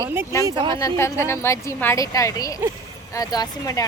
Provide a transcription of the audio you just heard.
ನಮ್ಮ ಸಂಬಂಧ ಅಂತಂದು ನಮ್ಮ ಅಜ್ಜಿ ಮಾಡಿಟ್ಟಾಳ್ರಿ, ದೋಸೆ ಮಾಡ್ಯಾಳ.